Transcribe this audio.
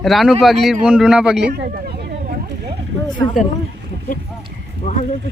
রানু পাগলির বোন রুনা পাগলি।